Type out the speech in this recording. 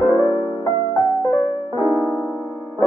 (no speech)